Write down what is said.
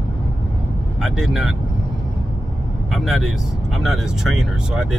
I'm not his trainer, so I did